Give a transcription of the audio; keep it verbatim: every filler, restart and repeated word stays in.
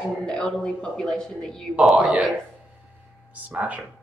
In the elderly population that you work Oh, yeah. with? Smash them.